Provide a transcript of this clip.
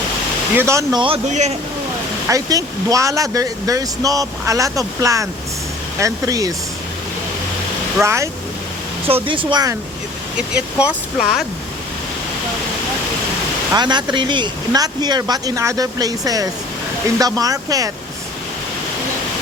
You don't know? Do you? I think Douala, there is no a lot of plants and trees, right? So this one, it caused flood? Ah, not really. Not here, but in other places. In the markets.